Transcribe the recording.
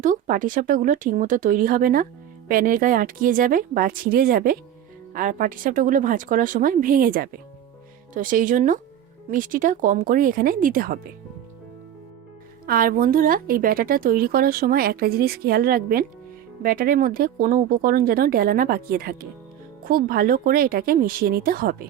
পাটিসাপটাগুলো ঠিকমতো তৈরি হবে না, প্যানের গায়ে আটকিয়ে যাবে বা ছিঁড়ে যাবে, আর পাটিসাপটাগুলো ভাঁজ করার সময় ভেঙে যাবে। তো সেই জন্য মিষ্টিটা কম করে এখানে দিতে হবে। আর বন্ধুরা, এই ব্যাটারটা তৈরি করার সময় একটা জিনিস খেয়াল রাখবেন, ব্যাটারের মধ্যে কোনো উপকরণ যেন ডেলা না পাকিয়ে থাকে। খুব ভালো করে এটাকে মিশিয়ে নিতে হবে।